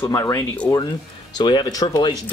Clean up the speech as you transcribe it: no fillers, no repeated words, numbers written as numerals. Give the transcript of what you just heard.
With my Randy Orton. So we have a Triple H.